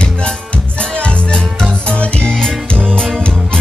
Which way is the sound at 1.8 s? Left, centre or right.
Left.